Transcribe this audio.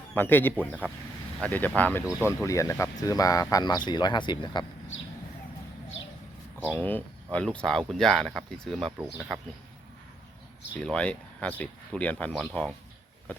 มันเทศญี่ปุ่นนะครับเดี๋ยวจะพาไปดูต้นทุเรียนนะครับ ซื้อมาพันมา 450 นะครับ ของลูกสาวคุณย่านะครับ ที่ซื้อมาปลูกนะครับนี่ 450 ทุเรียนพันหมอนทอง ก็